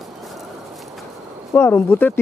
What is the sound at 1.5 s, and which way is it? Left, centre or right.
Speech, left.